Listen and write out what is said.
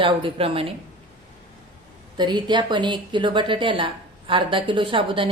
आवडीप्रमाणे. तर इथे आपण 1 किलो बटाट्याला अर्धा किलो साबुदाणे.